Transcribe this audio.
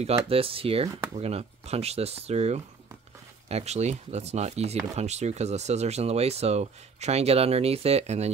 We got this here. We're going to punch this through. Actually, that's not easy to punch through because the scissor's in the way, so try and get underneath it, and then